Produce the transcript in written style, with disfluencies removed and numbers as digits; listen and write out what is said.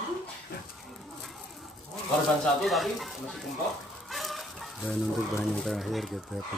Korban satu tapi masih kempot. Dan untuk bahan yang terakhir kita.